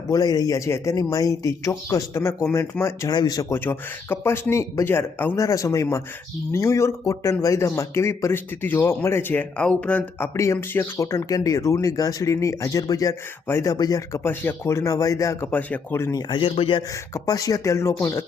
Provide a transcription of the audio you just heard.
બોલાઈ રહ્યા છે તેની માહિતી ચોક્કસ તમે કોમેન્ટમાં જણાવી શકો છો. કપાસની બજાર આવનારા સમયમાં New York cotton વાયદામાં કેવી પરિસ્થિતિ જોવા મળે છે? આ ઉપરાંત આપણી MCX cotton candy રૂની ગાંસડીની હાજર બજાર, વાયદા બજાર, કપાસિયા ખોળના વાયદા, કપાસિયા ખોળની હાજર બજાર, કપાસિયા તેલનો પણ.